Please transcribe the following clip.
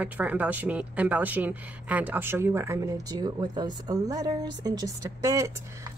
For embellishing, and I'll show you what I'm going to do with those letters in just a bit.